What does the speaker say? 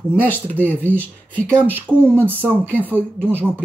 O mestre de Avis, ficamos com uma noção de quem foi Dom João.